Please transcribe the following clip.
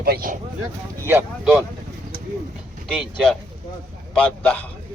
पैसे. एक, दोन, तीन, चार, पाच, 10.